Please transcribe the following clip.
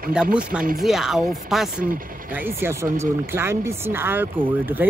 Und da muss man sehr aufpassen, da ist ja schon so ein klein bisschen Alkohol drin.